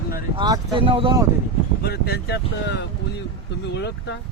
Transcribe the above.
8 ते 9 जण होते ते. बरं, त्यांच्यात कोणी तुम्ही ओळखता?